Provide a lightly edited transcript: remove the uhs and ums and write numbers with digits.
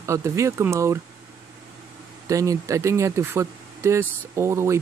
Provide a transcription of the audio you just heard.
of the vehicle mode, then I think you have to flip this all the way